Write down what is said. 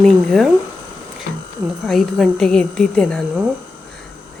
Morning ಒಂದು 5 ಗಂಟೆಗೆ ಎದ್ದಿದ್ದೆ ನಾನು.